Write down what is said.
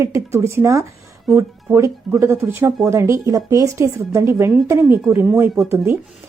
పెట్టి తుడిచినా, పొడి గుడ్డతో తుడిచినా పోదండి. ఇలా పేస్ట్ వేసి రుద్దండి, వెంటనే మీకు రిమూవ్ అయిపోతుంది.